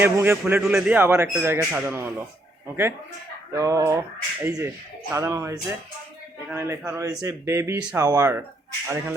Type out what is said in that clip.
ভুঙে খুলে টুলে দিয়ে আবার একটা জায়গায় সাজানো হলো। ওকে, তো এই যে সাজানো হয়েছে, এখানে লেখা রয়েছে বেবি শাওয়ার, আর এখানে।